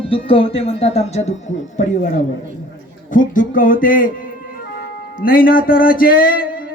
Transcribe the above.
दुःख होते म्हणतात आमच्या दुःख परिवारावर खूप दुःख होते. नैनातराचे.